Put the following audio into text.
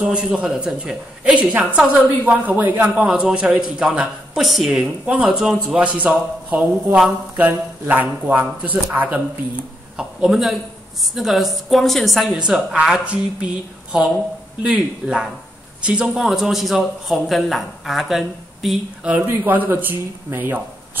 作用叙述何者正确？A 选项照射绿光可不可以让光合作用效率提高呢？不行，光合作用主要吸收红光跟蓝光，就是 R 跟 B。好，我们的那个光线三原色 RGB，红、绿、蓝，其中光合作用吸收红跟蓝 R 跟 B，而绿光这个 G 没有。